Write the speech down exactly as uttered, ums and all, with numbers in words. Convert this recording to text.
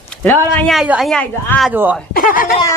લો લો, અહીંયા આવી જાઓ, અહીંયા આવી જાઓ. આ જો.